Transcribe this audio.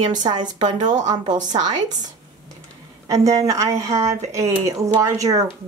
Medium-sized bundle on both sides. And then I have a larger